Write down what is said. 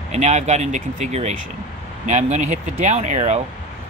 And now I've got into configuration. Now I'm going to hit the down arrow.